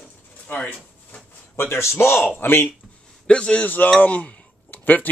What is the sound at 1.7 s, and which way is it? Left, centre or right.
Speech, left.